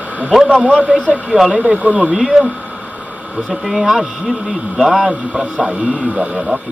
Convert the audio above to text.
O bom da moto é isso aqui, ó, além da economia, você tem agilidade para sair, galera. Olha que